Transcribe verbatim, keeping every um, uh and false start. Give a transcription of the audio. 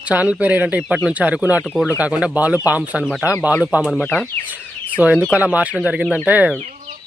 Channel పేరు ఏంటంటే ఇప్పటి నుంచి అరకు నాటు కోళ్ళు కాకుండా బాలు పామ్స్ అనమాట, బాలు పామ్ అనమాట. సో ఎందుకు అలా మార్చడం జరిగిందంటే.